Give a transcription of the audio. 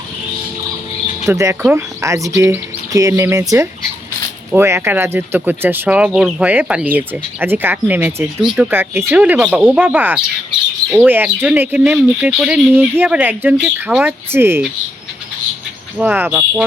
তো দেখো আজকে কে নেমেছে, ও একা রাজত্ব করছে, আর সব ওর ভয়ে পালিয়েছে। আজকে কাক নেমেছে, দুটো কাক এসে, ওলে বাবা, ও বাবা, ও একজন এখানে মুখে করে নিয়ে গিয়ে আবার একজনকে খাওয়াচ্ছে। বাবা।